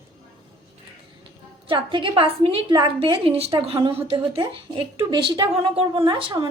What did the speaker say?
4 থেকে 5 মিনিট লাগবে জিনিসটা ঘন হতে হতে। একটু বেশিটা ঘন করব না, সামান্য।